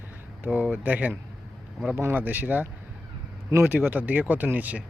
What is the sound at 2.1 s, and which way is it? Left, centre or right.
Speech, right.